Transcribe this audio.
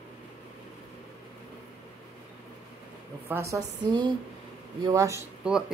Eu faço assim e eu acho,